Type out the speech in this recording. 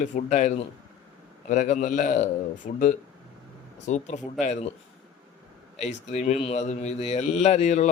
ഫുഡായിരുന്നു. അവരൊക്കെ നല്ല food, super ഫുഡായിരുന്നു. ഐസ്ക്രീമും അതും ഇത് എല്ലാ രീതിയിലുള്ള.